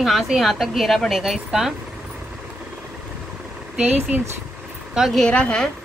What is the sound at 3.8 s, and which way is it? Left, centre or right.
Speech, right.